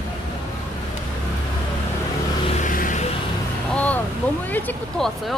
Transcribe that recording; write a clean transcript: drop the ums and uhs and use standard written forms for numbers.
너무 일찍부터 왔어요.